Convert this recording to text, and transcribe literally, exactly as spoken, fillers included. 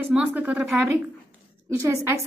Mask खतर fabric यह अस।